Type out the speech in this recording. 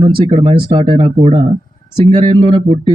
నుంచి ఇక్కడ mine start అయినా కూడా సింగరేణిలోనే పుట్టి.